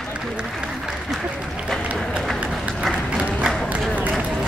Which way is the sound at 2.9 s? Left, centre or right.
Centre.